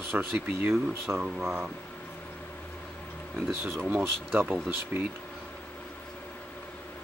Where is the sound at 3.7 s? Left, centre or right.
Right.